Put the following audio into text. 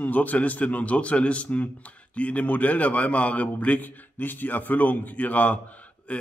Sozialistinnen und Sozialisten, die in dem Modell der Weimarer Republik nicht die Erfüllung ihrer